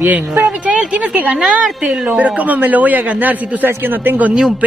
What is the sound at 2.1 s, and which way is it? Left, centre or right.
A man's voice, right.